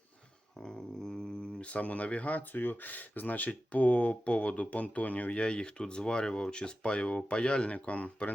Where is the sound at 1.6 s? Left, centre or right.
Left.